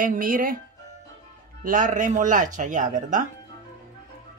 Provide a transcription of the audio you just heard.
Mire la remolacha ya, ¿verdad?